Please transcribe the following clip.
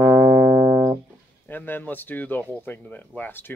And then let's do the whole thing to the last 2